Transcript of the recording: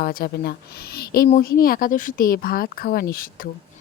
যাবে না। এই মোহিনী একাদশীতে ভাত খাওয়া নিষিদ্ধ।